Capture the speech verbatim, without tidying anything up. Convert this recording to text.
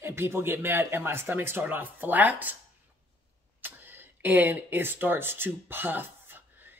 And people get mad, and my stomach started off flat and it starts to puff.